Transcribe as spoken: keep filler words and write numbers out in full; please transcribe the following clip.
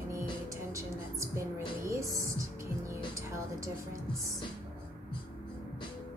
Any tension that's been released? Can you tell the difference?